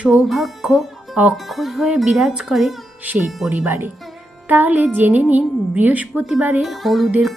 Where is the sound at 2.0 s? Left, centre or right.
Centre.